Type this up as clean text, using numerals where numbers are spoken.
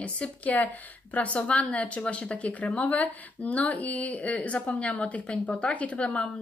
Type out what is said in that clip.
Sypkie, prasowane, czy właśnie takie kremowe. No i zapomniałam o tych paintpotach i tutaj mam